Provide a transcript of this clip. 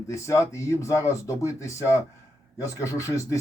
І їм зараз добитися, я скажу, 60.